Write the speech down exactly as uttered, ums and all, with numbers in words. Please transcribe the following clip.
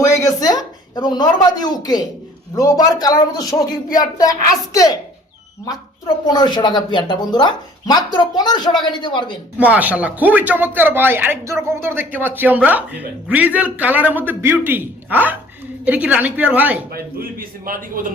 হয়ে গেছে এবং নর্মাদি উকে ব্লোবার কালার মতো শৌখিন পিয়ারটা আজকে মাত্র পনেরোশো টাকা পিয়ারটা বন্ধুরা, মাত্র পনেরোশো টাকা নিতে পারবেন। মাশাল্লাহ, খুবই চমৎকার ভাই। আরেক জোড়া কবুতর দেখতে পাচ্ছি আমরা, গ্রিজেল কালারের মধ্যে বিউটি। হ্যাঁ, এটা কি রানিং পিয়ার ভাই? ভাই, দুই পিস মাদি কবুতর।